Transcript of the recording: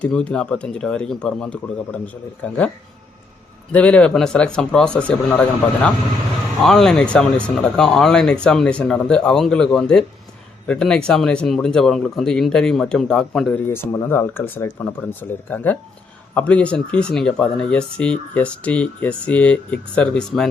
145 ரூபா வரைக்கும் per month கொடுக்கப்படும் சொல்லியிருக்காங்க. இந்த வேலை வாய்ப்பான செலெக்ஷன் ப்ராசஸ் எப்படி நடக்குன்னு பார்த்தீங்கன்னா, ஆன்லைன் எக்ஸாமினேஷன் நடக்கும். ஆன்லைன் எக்ஸாமினேஷன் நடந்து அவங்களுக்கு வந்து ரிட்டன் எக்ஸாமினேஷன் முடிஞ்சவங்களுக்கு வந்து இன்டர்வியூ மற்றும் டாக்குமெண்ட் வெரிஃபிகேஷன் வந்து ஆட்கள் செலக்ட் பண்ணப்படும்னு சொல்லியிருக்காங்க. அப்ளிகேஷன் ஃபீஸ் நீங்கள் பார்த்தீங்கன்னா SC, ST, SCA, ex serviceman.